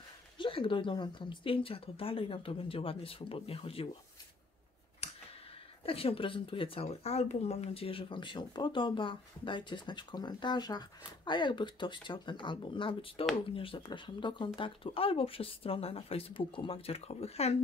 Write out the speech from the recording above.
Że jak dojdą nam tam zdjęcia, to dalej nam to będzie ładnie, swobodnie chodziło. Tak się prezentuje cały album. Mam nadzieję, że Wam się podoba. Dajcie znać w komentarzach. A jakby ktoś chciał ten album nabyć, to również zapraszam do kontaktu albo przez stronę na Facebooku Magdziarkowy Handmade.